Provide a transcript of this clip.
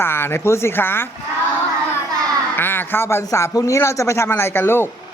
าไหนพูดสิคะ เข้าพรรษาพรุ่งนี้เราจะไปทำอะไรกันลูก?